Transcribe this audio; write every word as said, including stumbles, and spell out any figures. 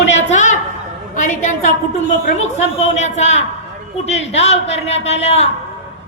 संपवण्याचा आणि त्यांचा कुटुंब प्रमुख संपवण्याचा कुटील डाव करण्यात आला.